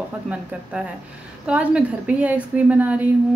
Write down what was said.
बहुत मन करता है। तो आज मैं घर पे ही आइसक्रीम बना रही हूँ।